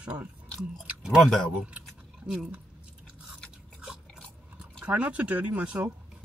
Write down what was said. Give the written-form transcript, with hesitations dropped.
So. One day I will. Try not to dirty myself.